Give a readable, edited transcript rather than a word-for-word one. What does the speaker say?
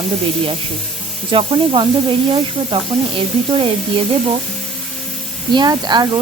বেরিয়ে আসে। যখনই গন্ধ বেরিয়ে আসবে তখনই এর ভিতরে দিয়ে দেব পেঁয়াজ আর।